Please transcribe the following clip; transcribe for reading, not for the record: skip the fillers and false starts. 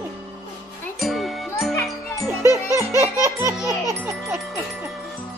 I can look at the.